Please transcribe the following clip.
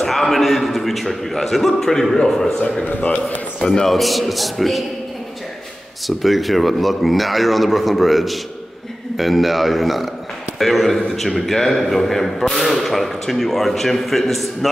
How many did we trick you guys? It looked pretty real for a second, I thought. But no, it's big picture. It's a big here, but look, now you're on the Brooklyn Bridge, and now you're not. Today we're going to hit the gym again and go hamburger. We're trying to continue our gym fitness.